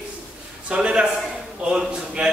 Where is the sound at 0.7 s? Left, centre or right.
Centre.